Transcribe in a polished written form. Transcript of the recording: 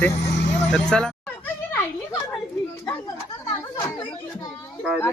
तर चला.